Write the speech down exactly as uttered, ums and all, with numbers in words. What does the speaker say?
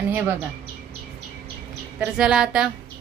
आणि हे बघा, तर चला आता.